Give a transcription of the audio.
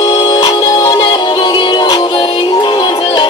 No, I'll never get over you until I.